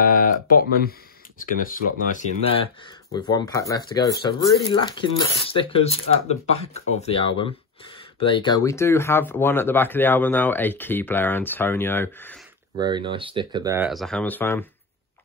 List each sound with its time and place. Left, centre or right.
0.5 s speech: left; by 12.4 s centre
12.7 s speech: centre